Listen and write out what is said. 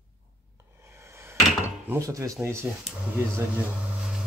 Ну, соответственно, если есть задел.